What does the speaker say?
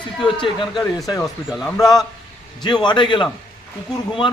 পরিস্থিতি হচ্ছে এখানকার এসআই হসপিটাল। আমরা যে ওয়ার্ডে গেলাম, কুকুর ঘুমানো।